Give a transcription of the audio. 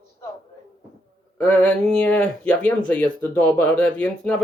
Dobry. Nie, ja wiem, że jest dobre, więc nawet.